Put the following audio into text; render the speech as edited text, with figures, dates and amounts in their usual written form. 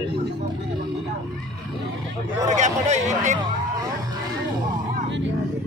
Lagi ako doy, 18.